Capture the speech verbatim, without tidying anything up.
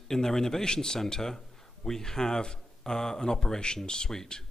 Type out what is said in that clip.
In their innovation center, we have uh, an operations suite.